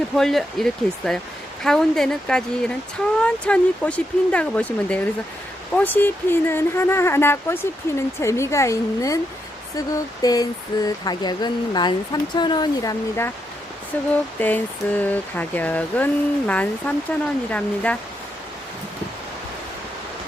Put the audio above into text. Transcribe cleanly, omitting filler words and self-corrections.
벌려 이렇게 있어요. 가운데는까지는 천천히 꽃이 핀다고 보시면 돼요. 그래서 꽃이 피는 하나하나 꽃이 피는 재미가 있는 수국댄스 가격은 13,000원이랍니다. 수국댄스 가격은 13,000원이랍니다.